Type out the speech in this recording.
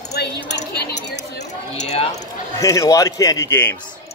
Wait, you win candy here too? Yeah. A lot of candy games.